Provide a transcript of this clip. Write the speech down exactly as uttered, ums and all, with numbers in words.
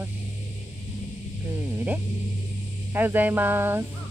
プーレ。おはようございます。